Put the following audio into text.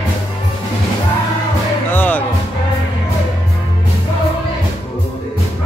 Logo.